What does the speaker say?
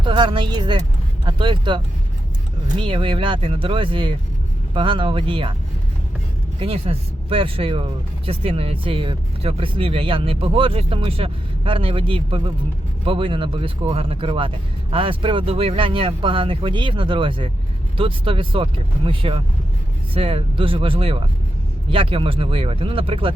Хто гарно їздить, а той, хто вміє виявляти на дорозі поганого водія. Звісно, з першою частиною цього прислів'я я не погоджуюсь, тому що гарний водій повинен обов'язково гарно керувати. А з приводу виявляння поганих водіїв на дорозі, тут 100%, тому що це дуже важливо. Як його можна виявити? Ну, наприклад,